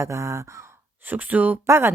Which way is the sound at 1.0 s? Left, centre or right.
Right.